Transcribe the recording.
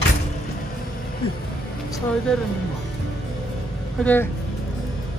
Hi, so hi there, hi there.